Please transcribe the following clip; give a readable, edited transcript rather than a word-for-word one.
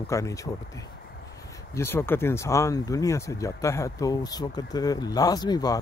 का नहीं छोड़ती। जिस वक्त इंसान दुनिया से जाता है तो उस वक्त लाजमी बात।